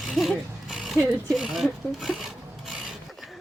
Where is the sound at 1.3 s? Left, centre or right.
Centre.